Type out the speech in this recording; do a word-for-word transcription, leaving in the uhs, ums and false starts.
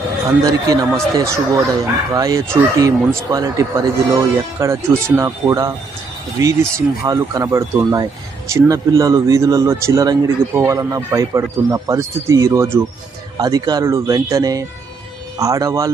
అందరికీ నమస్తే, శుభోదయం. రాయచోటి మున్సిపాలిటీ పరిధిలో ఎక్కడ చూసినా కూడా వీధి సింహాలు కనబడుతున్నాయి. చిన్నపిల్లలు వీధులలో చిల్లరంగడికి పోవాలన్నా భయపడుతున్న పరిస్థితి ఈరోజు. అధికారులు వెంటనే ఆడవాళ్ళు.